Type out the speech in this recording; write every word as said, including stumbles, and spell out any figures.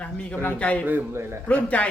นะมีกำลังใจ ปลื้มเลยแหละ ปลื้มใจ